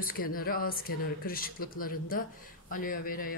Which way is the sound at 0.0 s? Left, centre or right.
Left.